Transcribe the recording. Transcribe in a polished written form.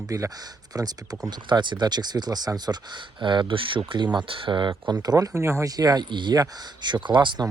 В принципі, по комплектації датчик світла, сенсор дощу, клімат, контроль у нього є. І є, що класно.